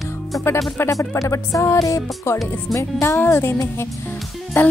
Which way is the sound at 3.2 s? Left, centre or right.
Left.